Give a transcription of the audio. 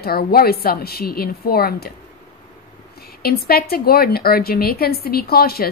Are worrisome, she informed. Inspector Gordon urged Jamaicans to be cautious.